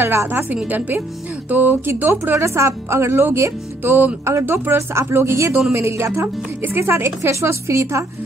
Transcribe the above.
रहा था सिमिटन पे, तो कि दो प्रोडक्ट्स आप अगर लोगे, तो अगर दो प्रोडक्ट्स आप लोगे, ये दोनों मैंने लिया था, इसके साथ एक face wash free था।